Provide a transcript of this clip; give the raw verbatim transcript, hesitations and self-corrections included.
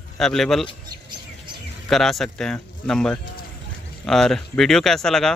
Available करा सकते हैं नंबर। और वीडियो कैसा लगा?